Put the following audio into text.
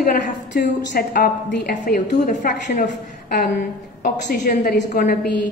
We're going to have to set up the FiO₂, the fraction of oxygen that is going to be